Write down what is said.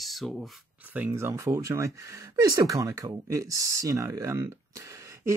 Sort of things, unfortunately. But it's still kind of cool. It's, you know, and it